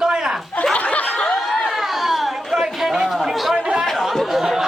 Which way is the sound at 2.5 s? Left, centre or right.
Centre.